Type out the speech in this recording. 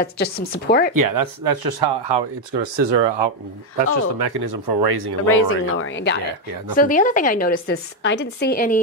That's just some support? Yeah, that's just how it's going to scissor out. And that's just the mechanism for raising and lowering. Raising and lowering, I got it. Yeah, so the other thing I noticed is I didn't see any